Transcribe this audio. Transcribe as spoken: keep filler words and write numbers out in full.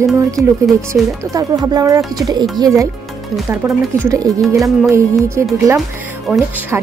জন্য আর কি লোকে দেখছে এরা। তো তারপর ভাবলাম আমরা কিছুটা এগিয়ে যাই। তো তারপর আমরা কিছুটা এগিয়ে গেলাম এবং এগিয়ে গিয়ে দেখলাম অনেক শাড়ি।